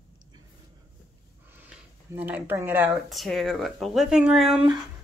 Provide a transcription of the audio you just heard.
And then I bring it out to the living room.